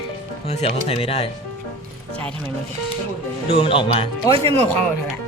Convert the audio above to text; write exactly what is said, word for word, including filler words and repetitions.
มันเสียบเข้าไปไม่ได้ ใช่ทำไมมันเสีย ดูมันออกมา โอ้ยเฟรมหมดความอดทนละ